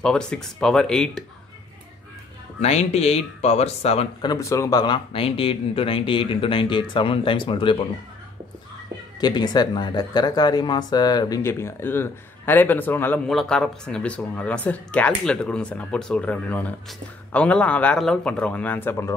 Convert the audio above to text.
Power 6, power 8, 98 power 7 கண்டுபிடிச்சி சொல்லுங்க பார்க்கலாம். 98 into 98 into 98, 7 times multiply பண்ணணும். கேட்பீங்க சார் நான் டக்கர காரியமா சார் அப்படின்னு கேட்பீங்க. இல்லை, நிறைய பேர் என்ன சொல்லுவாங்க, நல்லா மூலக்கார பசங்க எப்படி சொல்லுவாங்க, அதெல்லாம் சார் கேல்குலேட்டர் கொடுங்க சார் நான் போட்டு சொல்கிறேன் அப்படின்னு. அவங்கெல்லாம் வேறு லெவல் பண்ணுறவங்க, அந்த ஆன்சர் பண்ணுறவங்க.